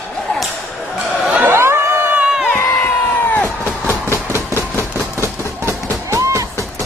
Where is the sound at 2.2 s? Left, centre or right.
Centre.